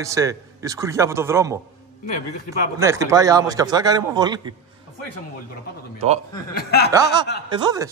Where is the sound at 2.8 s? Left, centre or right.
Centre.